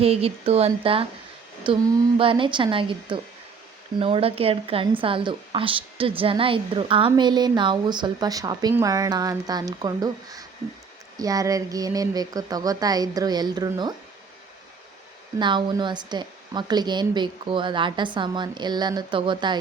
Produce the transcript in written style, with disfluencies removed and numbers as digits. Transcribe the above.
ಹೇಗಿತ್ತು ಅಂತ. ತುಂಬಾ ಚೆನ್ನಾಗಿತ್ತು. ನೋಡೋಕೆ ಎರಡು ಕಣ್ಣು ಸಾಲದು, ಅಷ್ಟು ಜನ ಇದ್ದರು. ಆಮೇಲೆ ನಾವು ಸ್ವಲ್ಪ ಶಾಪಿಂಗ್ ಮಾಡೋಣ ಅಂತ ಅಂದ್ಕೊಂಡು ಯಾರ್ಯಾರಿಗೆ ಏನೇನು ಬೇಕೋ ತಗೋತಾ ಇದ್ದರು ಎಲ್ರೂ. ನಾವೂ ಅಷ್ಟೇ, ಮಕ್ಳಿಗೆ ಏನು ಬೇಕು ಅದು ಆಟ ಸಾಮಾನು ಎಲ್ಲನೂ ತಗೋತಾ.